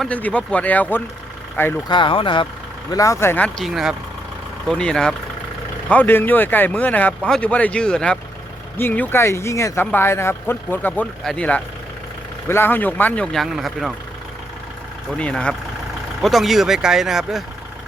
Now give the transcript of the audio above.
มันจึงสิบ่ปวดแอวคนไอ้ลูกค้าเขานะครับ เวลาเขาใส่งานจริงนะครับ ตัวนี้นะครับ เขาดึงอยู่ใกล้มือนะครับเขาจะไม่ได้ยืดนะครับ ยิ่งอยู่ใกล้ยิ่งให้สำบายนะครับ คนปวดกับคนไอ้นี่แหละ เวลาเขายกมันยกหยังนะครับพี่น้อง ตัวนี้นะครับ ก็ต้องยื้อไปไกลนะครับเด้อ